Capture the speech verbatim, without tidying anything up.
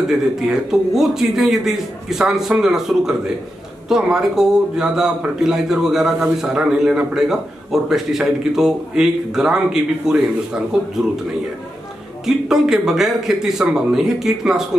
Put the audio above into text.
दे देती है। तो वो चीज़ें यदि किसान समझना शुरू कर दे तो हमारे को ज़्यादा फर्टिलाइजर वगैरह का भी सहारा नहीं लेना पड़ेगा और पेस्टिसाइड की तो एक ग्राम की भी पूरे हिंदुस्तान को जरूरत नहीं है। कीटों के बगैर खेती संभव नहीं है, कीटनाशकों।